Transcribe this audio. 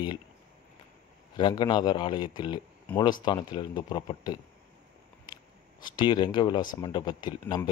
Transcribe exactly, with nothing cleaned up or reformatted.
ரங்கநாதர் ஆலயத்தில் மூலஸ்தானத்திலிருந்து புறப்பட்டு ஸ்ரீ ரங்கவிலாச மண்டபத்தில் நம்ப.